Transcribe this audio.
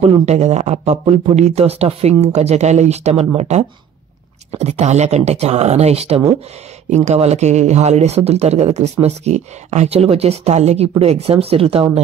పప్పులు ఉంటాయి కదా, ఆ పప్పుల పొడితో స్టఫింగ్ కజ్జికాయలు ఇష్టం అనమాట. అది తాలియా కంటే చాలా ఇష్టము. ఇంకా వాళ్ళకి హాలిడేస్ వదులుతారు కదా క్రిస్మస్కి. యాక్చువల్గా వచ్చేసి తాలియాకి ఇప్పుడు ఎగ్జామ్స్ జరుగుతూ ఉన్నాయి.